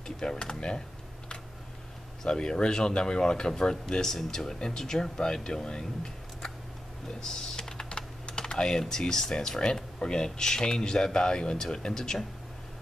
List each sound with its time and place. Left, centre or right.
0.0 s speech: centre
2.2 s speech: left
7.2 s typing: centre
9.5 s speech: centre